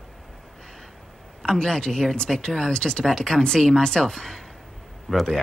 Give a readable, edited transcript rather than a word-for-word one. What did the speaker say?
I'm glad you're here, Inspector. I was just about to come and see you myself. About the